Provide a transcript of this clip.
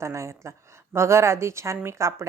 घेतला. भगर आधी छान मी कापड्या.